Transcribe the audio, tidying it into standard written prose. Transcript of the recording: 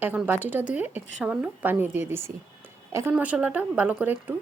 এখন বাটিটা ধুয়ে একটু সামান্য পানি দিয়ে দিছি। এখন মশলাটা ভালো করে একটু